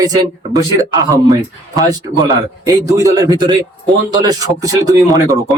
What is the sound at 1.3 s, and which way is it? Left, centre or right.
Speech, centre.